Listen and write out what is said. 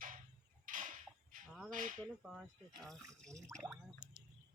బాగా అయితేనే positive thoughts కానీ.